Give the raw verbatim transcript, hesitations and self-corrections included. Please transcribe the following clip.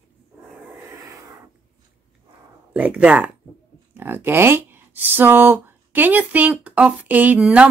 Like that. Okay? So, can you think of a number?